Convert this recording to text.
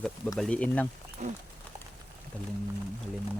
Babaliin lang. Galing, galing naman.